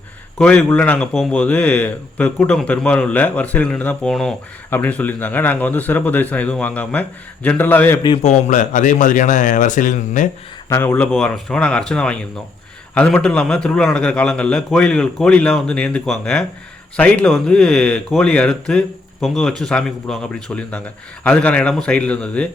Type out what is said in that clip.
கோயிலுக்குள்ளே நாங்கள் போகும்போது இப்போ கூட்டம் பெரும்பாலும் இல்லை, வரிசையில் நின்று தான் போகணும் அப்படின்னு சொல்லியிருந்தாங்க. நாங்கள் வந்து சிறப்பு தரிசனம் எதுவும் வாங்காமல் ஜென்ரலாகவே எப்படியும் போவோம்ல, அதே மாதிரியான வரிசையில் நின்று நாங்கள் உள்ளே போக ஆரம்பிச்சிட்டோம். நாங்கள் அர்ச்சனை வாங்கியிருந்தோம். அது மட்டும் இல்லாமல் திருவிழா நடக்கிற காலங்களில் கோயில்கள் கோழிலாம் வந்து நேர்ந்துக்குவாங்க. சைடில் வந்து கோழி அறுத்து பொங்க வச்சு சாமி கும்பிடுவாங்க அப்படின்னு சொல்லியிருந்தாங்க. அதுக்கான இடமும் சைடில் இருந்தது.